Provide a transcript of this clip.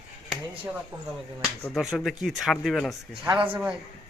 ইনশাআল্লাহ কম দামে কেনা। তো দর্শকদের কি ছাড় দিবেন আজকে? ছাড় আছে ভাই।